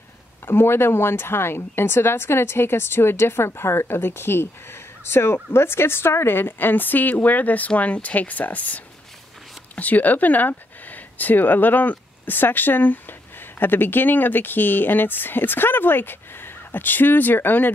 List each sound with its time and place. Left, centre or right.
0.5 s speech: left